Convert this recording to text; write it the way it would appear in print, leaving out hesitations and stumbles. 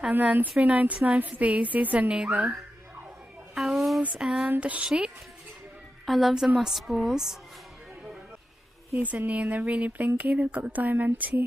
And then $3.99 for these. These are new though. Owls and a sheep. I love the moss balls. These are new and they're really blinky. They've got the diamante.